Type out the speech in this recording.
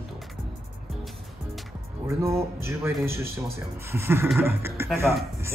俺の10倍練習してますよ。なんか。